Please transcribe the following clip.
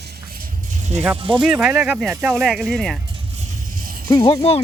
นี่ครับบ่มีไผเลยครับเนี่ยเจ้าแรกอีหลีเนี่ย เพิ่ง6 โมง